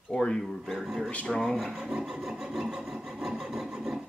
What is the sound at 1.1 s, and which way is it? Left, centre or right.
Speech, left.